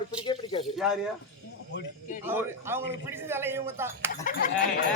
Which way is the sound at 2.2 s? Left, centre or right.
Centre.